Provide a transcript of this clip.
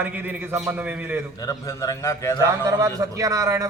దీనికి సంబంధం ఏమీ లేదు. నిరభ్యంతరంగా దాని తర్వాత సత్యనారాయణ.